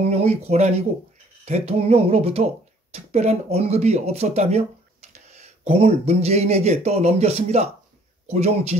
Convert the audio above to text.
대통령의 권한이고 대통령으로부터 특별한 언급이 없었다며 공을 문재인에게 떠넘겼습니다. 고정.